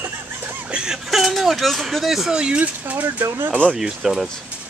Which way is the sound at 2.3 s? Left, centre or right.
Right.